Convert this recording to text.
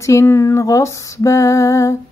غصبا.